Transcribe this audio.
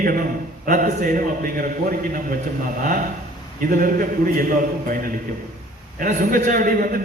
ரத்து செய்யணும் அப்படிங்கிற கோரிக்கை நம்ம வச்சோம்னா தான் இதுல இருக்கக்கூடிய எல்லாருக்கும் பயனளிக்கும். ஏன்னா சுங்கச்சாவடி வந்து